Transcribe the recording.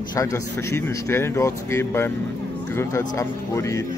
Scheint es verschiedene Stellen dort zu geben beim Gesundheitsamt, wo die